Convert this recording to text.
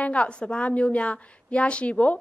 ကောက်စပါးမျိုးများရရှိဖို့။